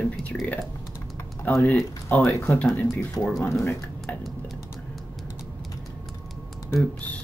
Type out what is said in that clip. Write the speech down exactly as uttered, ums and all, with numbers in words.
M P three yet. Oh, did it? Oh, it clicked on M P four one when it added that. Oops.